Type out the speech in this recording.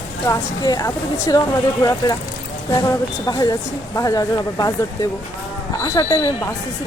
তো আজকে এতটুকু ছিল আমাদের ঘোরাফেরা। তো এখন হচ্ছে বাসায় যাচ্ছি, বাসায় যাওয়ার জন্য আবার বাস ধরতে হবো। আসার টাইমে বাস।